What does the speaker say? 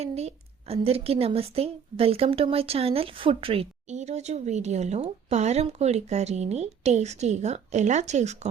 అండి, అందరికీ నమస్తే. Welcome to my channel food treat. ఈరోజు వీడియోలో పారం కోడి కర్రీని టేస్టీగా ఎలా చేసుకో.